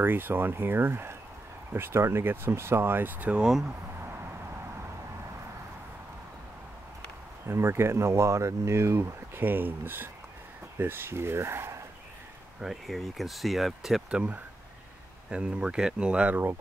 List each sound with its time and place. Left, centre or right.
0.0 s speech: right
3.3 s speech: centre
7.4 s speech: right
9.4 s speech: right
12.5 s speech: centre
14.1 s speech: centre